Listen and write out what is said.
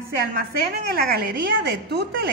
Se almacenen en la galería de tu teléfono.